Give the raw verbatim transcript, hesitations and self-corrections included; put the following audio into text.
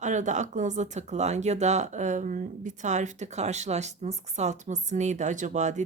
Arada aklınıza takılan ya da bir tarifte karşılaştığınız kısaltması neydi acaba?